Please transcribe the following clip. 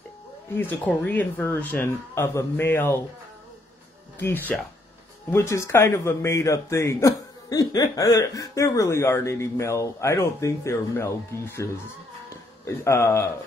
He's a Korean version of a male geisha, which is kind of a made-up thing. There really aren't any male, I don't think there are male geishas.